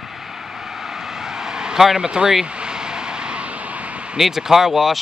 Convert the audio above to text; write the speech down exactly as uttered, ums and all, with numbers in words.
Car number three needs a car wash.